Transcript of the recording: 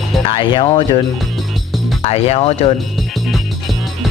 Ai hiao chun. Ai hiao chun.